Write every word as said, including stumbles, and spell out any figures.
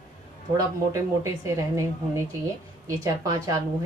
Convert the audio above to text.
थोड़ा मोटे मोटे से रहने होने चाहिए। ये चार पांच आलू हैं।